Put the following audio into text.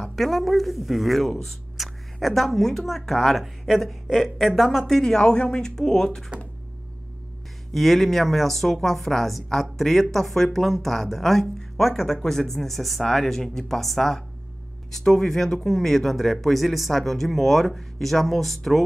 Pelo amor de Deus. É dar muito na cara. É dar material realmente pro outro. E ele me ameaçou com a frase: a treta foi plantada. Ai, olha cada coisa desnecessária, gente, de passar. Estou vivendo com medo, André, pois ele sabe onde moro e já mostrou.